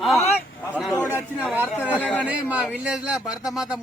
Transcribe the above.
పసుపోడు వచ్చిన వార్త తెలగానే మా విలేజ్ లో భరతమాత.